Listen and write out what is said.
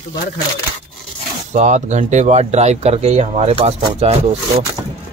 तो बाहर खड़ा हो जा। 7 घंटे बाद ड्राइव करके ये हमारे पास पहुंचा है दोस्तों।